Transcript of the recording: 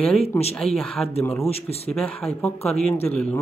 يا ريت مش أي حد ملهوش في السباحة يفكر ينزل.